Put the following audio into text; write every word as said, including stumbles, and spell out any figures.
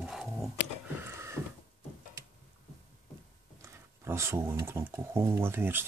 Home. Просовываем кнопку Home в отверстие.